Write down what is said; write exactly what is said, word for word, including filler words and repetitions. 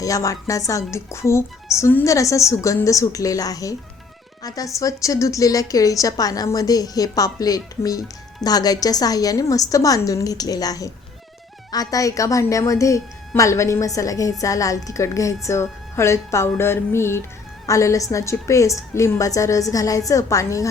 या वाटणाचा अगदी खूप सुंदर असा सुगंध सुटलेला आहे. आता स्वच्छ धुतलेल्या केळीच्या पानामध्ये हे पापलेट मी धाग्याच्या साहाय्याने मस्त बांधून घेतलेलं आहे. आता एका भांड्यामध्ये मालवणी मसाला घ्यायचा, लाल तिखट घ्यायचं, हळद पावडर, मीठ, आलं लसणाची पेस्ट, लिंबाचा रस घालायचं, पाणी.